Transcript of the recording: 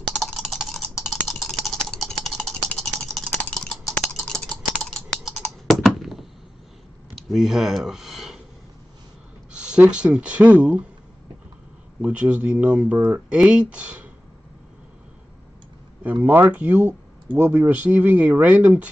We have 6 and 2, which is the number 8. And Mark, you will be receiving a random